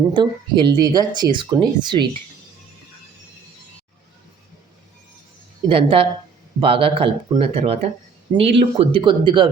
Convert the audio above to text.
ఎంతో హెల్తీగా చేసుకునే స్వీట్. ఇదంతా బాగా కలుపుకున్న తర్వాత నీళ్లు కొద్ది కొద్దిగా.